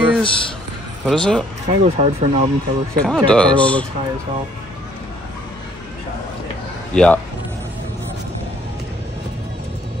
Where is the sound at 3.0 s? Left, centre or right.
Centre.